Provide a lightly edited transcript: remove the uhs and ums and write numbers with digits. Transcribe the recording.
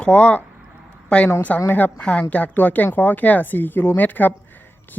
ค้อ ไปหนองสังนะครับ ห่างจากตัวแก้งค้อแค่ 4 กิโลเมตรครับ